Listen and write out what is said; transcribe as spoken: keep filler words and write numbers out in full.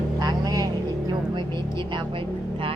ตังค์แน่อีกจุกไม่มีกินเอาไปขาย.